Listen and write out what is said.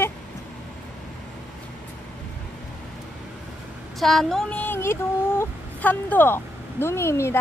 자, 노밍 2두 3두 노밍입니다.